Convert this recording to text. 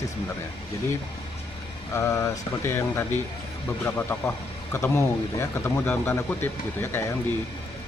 Sebenarnya. Jadi seperti yang tadi beberapa tokoh ketemu gitu ya, ketemu dalam tanda kutip gitu ya, kayak yang di